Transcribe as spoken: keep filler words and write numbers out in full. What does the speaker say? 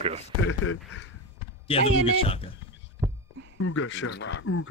Yeah, the Ooga Chaka. Ooga Shaka.